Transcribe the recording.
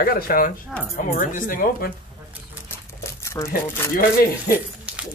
I got a challenge. I'm gonna rip this thing open. You and me.